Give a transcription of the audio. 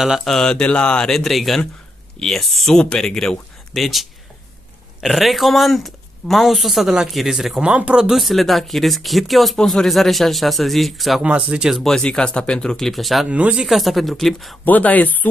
De la Redragon, e super greu. Deci, recomand mouse-ul ăsta de la Keris, recomand produsele de la Keris, chit că e o sponsorizare și așa să zic, acum să ziceți, bă, zic asta pentru clip și așa, nu zic asta pentru clip, bă, dar e.